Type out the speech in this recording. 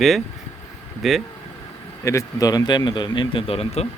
দে দে, এটা ধরেন তো, এমনি ধরেন, এমনি ধরেন তো।